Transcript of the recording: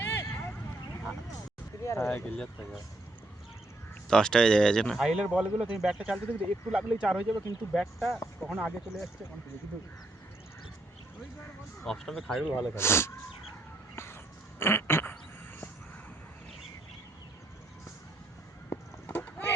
হ্যাঁ, ক্লিয়ার থাকে। 10টা বেজে গেছে না? সাহিলের বলগুলো তুমি ব্যাটটা চালাতে দেখবে একটু লাগলেই চার হয়ে যাবে, কিন্তু ব্যাটটা কখনো আগে চলে যাচ্ছে, কখনো পিছিয়ে, কিন্তু অফ স্টাম্পে খাইরুল ভালো খেলে।